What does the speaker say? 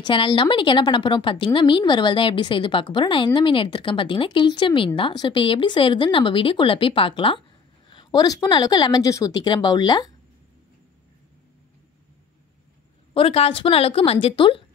Channel. நம்ம இன்றைக்கி என்ன பண்ண போகிறோம் பார்த்தீங்கன்னா, மீன் வறுவல் தான் எப்படி செய்து பார்க்க போகிறோம். நான் எந்த மீன் எடுத்திருக்கேன் பார்த்தீங்கன்னா கிழிச்ச மீன் தான். ஸோ இப்போ எப்படி செய்கிறதுன்னு நம்ம வீடியோக்குள்ளே போய் பார்க்கலாம். ஒரு ஸ்பூன் அளவுக்கு லெமன் ஜூஸ் ஊற்றிக்கிறேன் பவுலில். ஒரு 1/4 ஸ்பூன் அளவுக்கு மஞ்சத்தூள்.